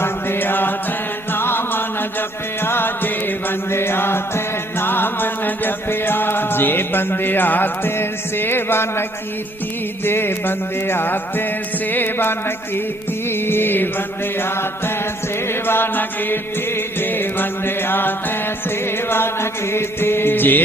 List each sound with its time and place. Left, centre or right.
0.0 s music: left
10.1 s music: left
15.6 s music: left
19.1 s music: left